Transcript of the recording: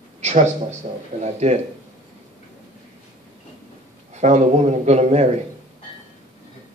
Trust myself, and I did. I found the woman I'm going to marry.